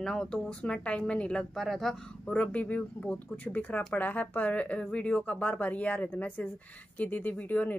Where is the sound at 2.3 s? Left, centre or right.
Centre.